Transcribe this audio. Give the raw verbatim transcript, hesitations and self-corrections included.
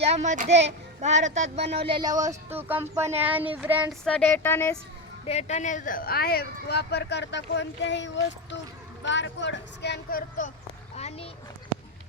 यामध्ये भारतात बनवलेल्या वस्तू, कंपन्या आणि ब्रँड्सचा डेटानेस डेटानेस आहे. वापरकर्ता कोणत्याही वस्तू बारकोड स्कॅन करतो आणि.